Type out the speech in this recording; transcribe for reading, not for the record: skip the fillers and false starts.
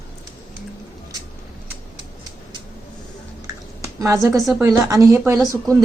माझं कसं पहिलं आणि हे पहिलं सुकून.